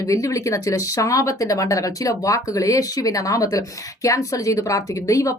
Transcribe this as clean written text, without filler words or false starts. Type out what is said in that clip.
വെല്ലുവിളിക്കുന്ന ചില ശാപത്തിന്റെ മണ്ഡലങ്ങൾ, ചില വാക്കുകൾ യേശുവിന്റെ നാമത്തിൽ ക്യാൻസൽ ചെയ്ത് പ്രാർത്ഥിക്കും. ദൈവ.